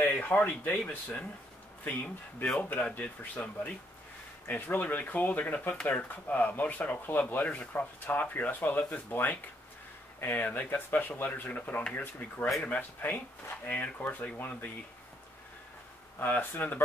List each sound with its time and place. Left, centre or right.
0.0 s speech: left
2.7 s speech: left
16.2 s speech: left